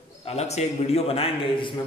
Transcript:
अलग से एक वीडियो बनाएंगे जिसमें।